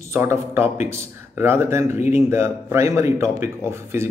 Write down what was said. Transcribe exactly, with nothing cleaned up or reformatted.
sort of topics rather than reading the primary topic of physics.